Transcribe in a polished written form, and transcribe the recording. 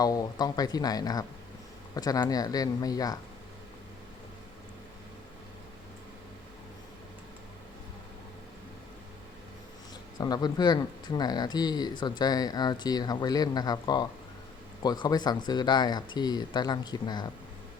ต้องไปที่ไหนนะครับ เพราะฉะนั้นเนี่ยเล่นไม่ยาก สำหรับเพื่อนๆที่ไหนนะที่สนใจ ROG นะครับไว้เล่นนะครับ ก็ กดเข้าไปสั่งซื้อได้ครับที่ใต้ล่างคลิปนะครับ